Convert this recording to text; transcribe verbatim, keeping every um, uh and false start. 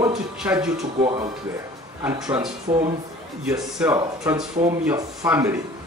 Want to charge you to go out there and transform yourself, transform your family.